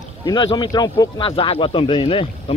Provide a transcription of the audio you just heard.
E nós vamos entrar um pouco nas águas também, né?